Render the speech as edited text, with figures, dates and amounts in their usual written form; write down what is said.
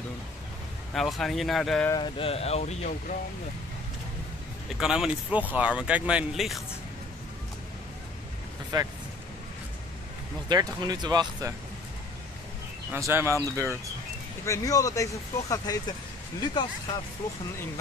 Doen. Nou, we gaan hier naar de El Rio Grande. Ik kan helemaal niet vloggen, Harmen. Kijk mijn licht. Perfect. Nog 30 minuten wachten. Dan zijn we aan de beurt. Ik weet nu al dat deze vlog gaat heten Lucas gaat vloggen in